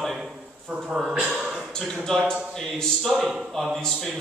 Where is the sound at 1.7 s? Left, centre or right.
Centre.